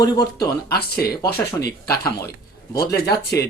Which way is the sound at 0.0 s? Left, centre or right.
Centre.